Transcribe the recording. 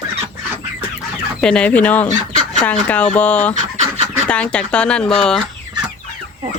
เป็นไงพี่น้องต่างเก่าบ่ ต่างจากตอนนั้นบ่?